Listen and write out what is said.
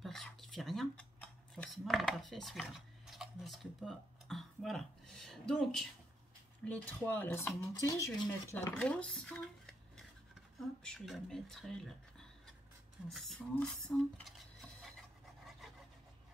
Pas celui qui fait rien. Forcément, il est parfait celui-là. Il risque pas. Voilà. Donc, les trois là sont montés. Je vais mettre la grosse. Hop, je vais la mettre elle en sens.